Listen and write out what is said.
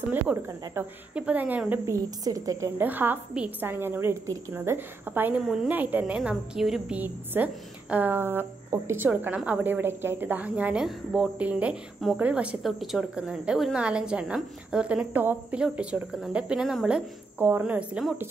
കൊടുക്കണ്ട കേട്ടോ. ഇപ്പോൾ തന്നെ ഞാനിവിടെ ബീഡ്സ് എടുത്തിട്ടുണ്ട്. ഹാഫ് ബീഡ്സാണ് ഞാനിവിടെ എടുത്തിരിക്കുന്നത്. അപ്പോൾ അതിന് മുന്നായിട്ട് തന്നെ നമുക്ക് ഈ ഒരു ബീഡ്സ് ഒട്ടിച്ചു കൊടുക്കണം അവിടെ ഇവിടെയൊക്കെ ആയിട്ട്. ദാ ഞാൻ ബോട്ടിലിന്റെ മുകൾ വശത്ത് ഒട്ടിച്ചു കൊടുക്കുന്നുണ്ട് ഒരു 4-5 എണ്ണം. അതുപോലെ തന്നെ ടോപ്പിൽ ഒട്ടിച്ചു കൊടുക്കുന്നുണ്ട്. പിന്നെ നമ്മൾ കോർണേഴ്സിലും ഒട്ടിച്ചു.